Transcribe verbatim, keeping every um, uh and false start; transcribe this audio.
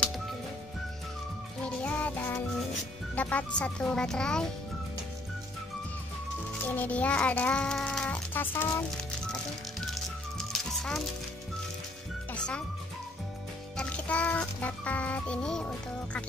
Tutup dulu. Ini dia, dan dapat satu baterai. Ini dia ada casan, aduh, casan, casan. Dan kita dapat ini untuk kaki.